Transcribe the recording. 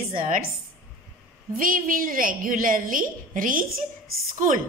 Results, we will regularly reach school.